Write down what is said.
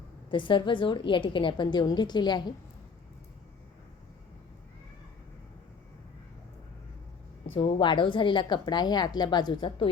तर सर्व जोड या ठिकाणी आपण देऊन घेतलेले आहे. जो वाढव झालेला कपडा आहे आतल्या बाजूचा तो.